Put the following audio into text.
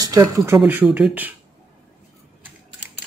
Step to troubleshoot it.